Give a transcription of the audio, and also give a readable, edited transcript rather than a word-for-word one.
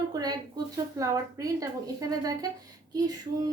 করে একগুচ্ছ flower print এবং এখানে দেখেন কি সুন্দর।